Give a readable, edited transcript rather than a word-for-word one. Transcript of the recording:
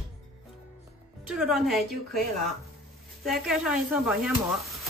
这个状态就可以了。再盖上一层保鲜膜。